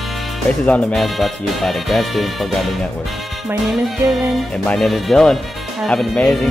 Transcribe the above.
Faces on Demand is brought to you by the Grad Student Programming Network. My name is Dylan. And my name is Dylan. Have an amazing